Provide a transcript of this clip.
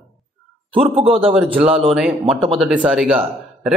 తూర్పుగోదావరి జిల్లాలోనే మొట్టమొదటిసారిగా.